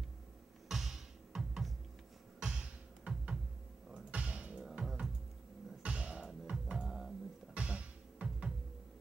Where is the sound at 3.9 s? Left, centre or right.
Right.